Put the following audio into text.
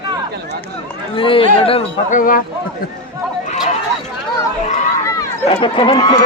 అటు చివరి.